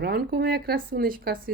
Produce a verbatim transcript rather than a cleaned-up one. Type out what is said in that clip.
Ранку, моя красунечка.